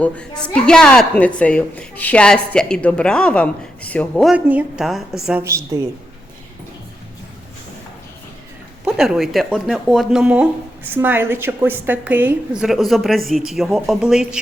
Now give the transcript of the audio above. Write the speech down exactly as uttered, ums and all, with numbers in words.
З п'ятницею! Щастя і добра вам сьогодні та завжди. Подаруйте одне одному смайличок ось такий, зобразіть його обличчя.